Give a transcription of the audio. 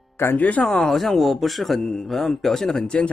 感觉上啊，好像我不是很，好像表现得很坚强。